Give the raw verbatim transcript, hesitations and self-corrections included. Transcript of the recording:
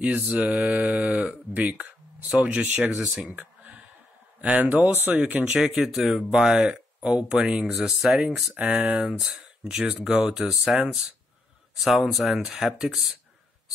Is uh, big. So just check the thing. And also you can check it uh, by opening the settings and just go to Sense, Sounds and Haptics.